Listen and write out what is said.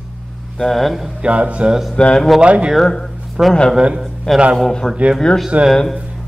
Then, God says, then will I hear from heaven, and I will forgive your sin.